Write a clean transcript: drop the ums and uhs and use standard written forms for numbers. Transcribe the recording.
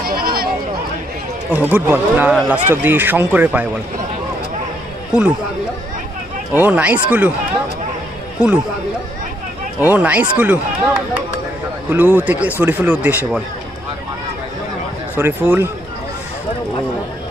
ও good ball, না last অব্দি শঙ্করের পায়ে বল। কুলু, ও নাইস কুলু, কুলু, ও নাইস কুলু, কুলু থেকে শরীফুলের উদ্দেশ্যে বল। শরীফুল, ও।